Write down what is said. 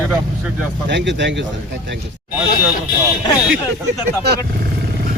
Appreciate చేస్తాను. Thank you, thank you sir, thank you. Positive.